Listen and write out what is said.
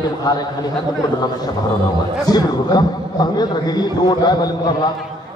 Team हारे खाली है तो टूर्नामेंट से बाहर होना हुआ। जी बिल्कुल, अहमियत रखेगी दो ड्राइव वाले मुकाबला।